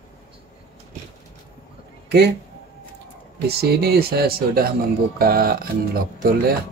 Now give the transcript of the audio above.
Oke, di sini saya sudah membuka unlock tool ya.